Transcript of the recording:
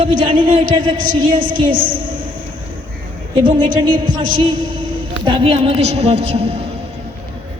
আমি জানি না, এটা একটা সিরিয়াস কেস এবং এটা নিয়ে ফাঁসি দাবি আমাদের সবার ছিল।